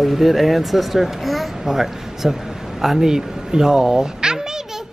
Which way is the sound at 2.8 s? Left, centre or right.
Centre.